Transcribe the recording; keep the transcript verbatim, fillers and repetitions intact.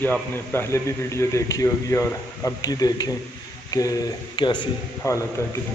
आपने पहले भी वीडियो देखी होगी और अब की देखें कि कैसी हालत है। कितनी।